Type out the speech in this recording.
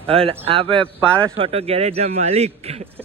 અને આપણે પારસ ઓટો ગેરેજના માલિક.